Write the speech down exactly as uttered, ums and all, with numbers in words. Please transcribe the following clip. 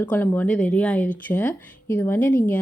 குழம்பு வந்து ரெடி ஆயிடுச்சு. இது வந்து நீங்கள்.